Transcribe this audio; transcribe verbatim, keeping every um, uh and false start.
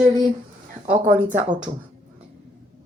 Czyli okolica oczu.